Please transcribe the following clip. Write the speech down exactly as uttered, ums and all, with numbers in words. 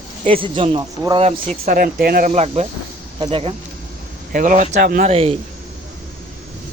এসির জন্য four R M, six R M, ten R M লাগবে। দেখেন, এগুলো হচ্ছে আপনার এই।